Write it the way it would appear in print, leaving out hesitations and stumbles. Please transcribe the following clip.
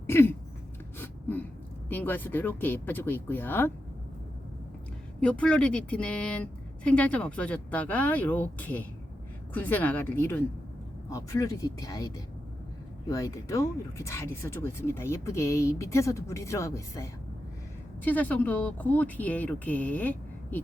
링구아스도 이렇게 예뻐지고 있고요. 요 플로리디티는 생장점 없어졌다가 이렇게 군생아가를 이룬 플로리디티 아이들, 이 아이들도 이렇게 잘 있어주고 있습니다. 예쁘게 이 밑에서도 물이 들어가고 있어요. 치설성도 그 뒤에 이렇게 이